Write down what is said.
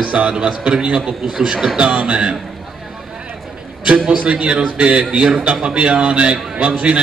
52 z prvního pokusu škrtáme. Předposlední rozběh Jirka Fabiánek, Vavřinek.